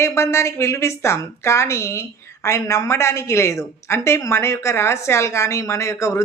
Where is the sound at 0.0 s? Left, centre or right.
Left.